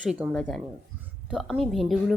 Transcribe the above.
তোমরা জানিও। তো আমি ভেন্ডিগুলো।